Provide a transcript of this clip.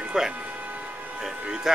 anni.